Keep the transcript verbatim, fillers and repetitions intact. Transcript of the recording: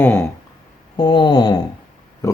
어.